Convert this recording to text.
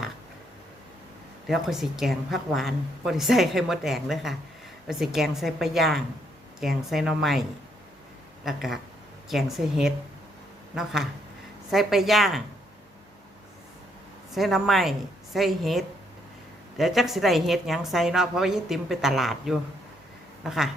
เดี๋ยวข้อยสิแกงผักหวานบ่ได้ใส่ไข่มดแดงเลยค่ะข้อยสิแกงใส่ปลาย่าง แกงใส่หน่อไม้ แล้วก็แกงใส่เห็ด เนาะค่ะ ใส่ปลาย่าง ใส่หน่อไม้ใส่เห็ด เดี๋ยวจักสิได้เห็ดหยังใส่เนาะเพราะว่ายายติ๋มไปตลาดอยู่ นะคะ